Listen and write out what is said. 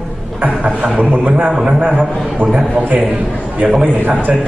อ่ะหมุนหมุนหมุนหน้าหมุนหน้าครับหมุนนะโอเค เดี๋ยวก็ไม่เห็นอ่ะเชิญ